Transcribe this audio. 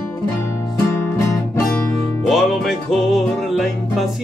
O a lo mejor la impaciencia.